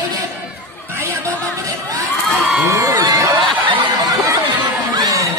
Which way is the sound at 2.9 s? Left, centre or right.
Right.